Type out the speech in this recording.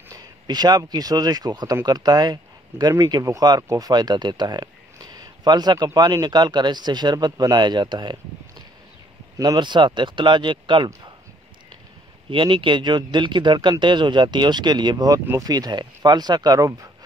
पेशाब की सोजिश को ख़त्म करता है, गर्मी के बुखार को फ़ायदा देता है। फालसा का पानी निकाल कर इससे शरबत बनाया जाता है। नंबर 7, इख्तलाज क़ल्ब, यानी कि जो दिल की धड़कन तेज़ हो जाती है उसके लिए बहुत मुफीद है। फालसा का रुब।